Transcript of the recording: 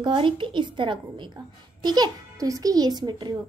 और एक इस तरह घूमेगा, ठीक है। तो इसकी ये सिमेट्री हो।